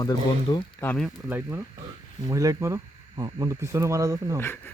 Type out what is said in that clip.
আমাদের বন্ধু, তা আমি লাইট মারো, মহি লাইট মারো। হ্যাঁ বন্ধু, পিছনে মারা যাচ্ছে না।